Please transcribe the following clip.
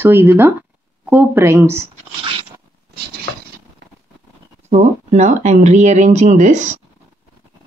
So இதுதான் coprimes. So now I am rearranging this.